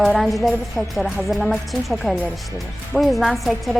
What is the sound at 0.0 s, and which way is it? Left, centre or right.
A woman's voice, centre.